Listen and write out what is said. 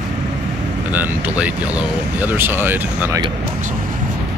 And then delayed yellow on the other side, and then I get a walk zone.